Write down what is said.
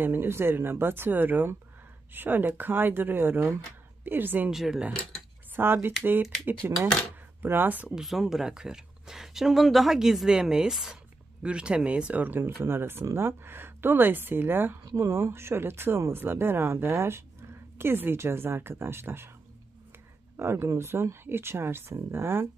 Üzerine batıyorum. Şöyle kaydırıyorum. Bir zincirle sabitleyip ipimi biraz uzun bırakıyorum. Şimdi bunu daha gizleyemeyiz. Yürütemeyiz örgümüzün arasından. Dolayısıyla bunu şöyle tığımızla beraber gizleyeceğiz arkadaşlar. Örgümüzün içerisinden.